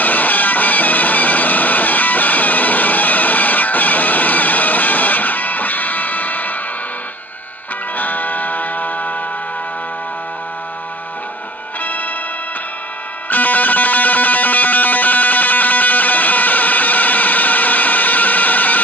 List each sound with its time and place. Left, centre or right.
0.0 s music: left
7.9 s music: left
11.8 s music: left
13.3 s music: left